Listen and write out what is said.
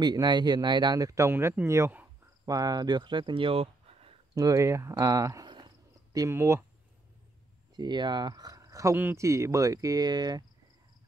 Mỹ này hiện nay đang được trồng rất nhiều và được rất nhiều người tìm mua. Thì không chỉ bởi cái.